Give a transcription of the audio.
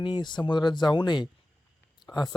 समुद्रात जाऊ नये असा.